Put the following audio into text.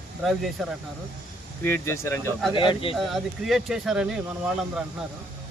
Drive చేశారంటున్నారు. Create చేశారని. అది create చేశారని మన వాళ్ళందరూ అంటున్నారు.